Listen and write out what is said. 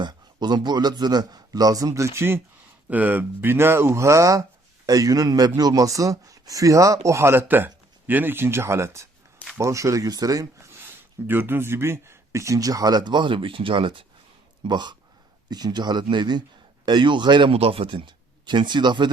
O zaman bu illet üzerine lazımdır ki binauha eyyünün mebni olması fiha o halette. Yani ikinci halet. Bakın şöyle göstereyim. Gördüğünüz gibi ikinci halet var ya, ikinci halet. Bak. İkinci halet neydi? Eyyu gayre mudafetin. Kendisi idafe.